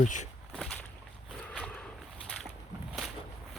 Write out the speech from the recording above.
Üç.